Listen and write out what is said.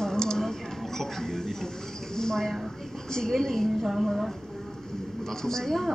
上去咯。我 copy 嘅呢條。唔係啊，自己練上去咯。我打七成。唔係因為。